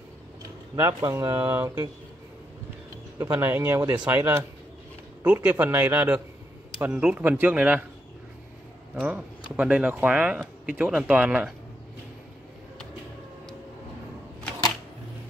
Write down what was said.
Ráp bằng cái phần này anh em có thể xoáy ra, rút cái phần này ra được, phần rút cái phần trước này ra. Đó, cái phần đây là khóa cái chốt an toàn lại.